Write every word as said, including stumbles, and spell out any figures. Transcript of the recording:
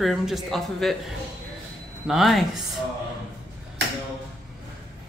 Room just off of it. Nice.